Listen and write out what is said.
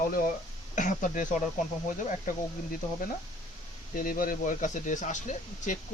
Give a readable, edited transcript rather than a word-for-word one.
তাহলে আপনার dress order confirm হয়ে যাবে, এক টাকা অগ্রিম দিতে হবে না। ডেলিভারি বয়ের কাছে ড্রেস আসলে চেক।